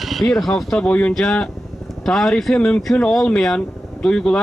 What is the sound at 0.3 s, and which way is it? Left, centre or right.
Speech, centre.